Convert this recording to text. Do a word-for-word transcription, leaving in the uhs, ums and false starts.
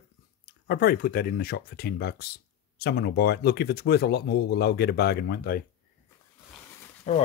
I'd probably put that in the shop for ten bucks. Someone will buy it. Look, if it's worth a lot more, well, they'll get a bargain, won't they? All right.